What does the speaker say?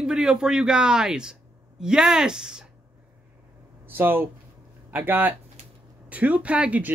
Video for you guys. Yes! So, I got two packages.